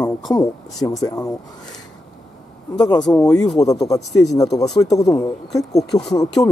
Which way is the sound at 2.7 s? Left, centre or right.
Centre.